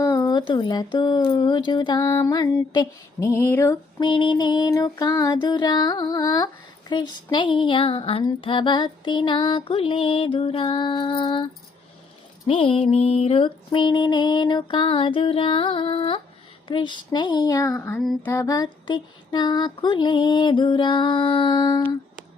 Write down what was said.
తులతూజుదామంటే నే రుక్మిణి నేను కాదురా కృష్ణయ్య, అంత భక్తి నాకు లేదురా. నే నీ రుక్మిణి నేను కాదురా కృష్ణయ్య, అంత భక్తి నాకు లేదురా.